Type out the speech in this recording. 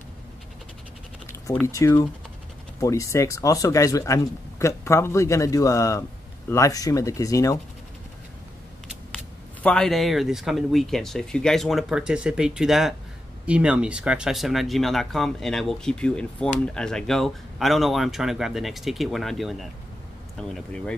42, 46. Also, guys, I'm probably going to do a live stream at the casino Friday or this coming weekend. So if you guys want to participate to that, email me, scratchlife7@gmail.com, and I will keep you informed as I go. I don't know why I'm trying to grab the next ticket. We're not doing that. I'm going to put it right